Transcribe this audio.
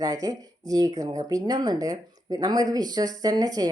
ജീവിക്കുന്നുണ്ട്. പിന്നൊന്നുണ്ട്, നമ്മളിത് വിശ്വസിച്ച് തന്നെ ചെയ്യണം.